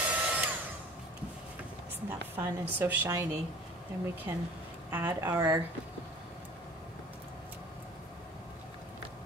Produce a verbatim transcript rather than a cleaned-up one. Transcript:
Isn't that fun and so shiny? Then we can add our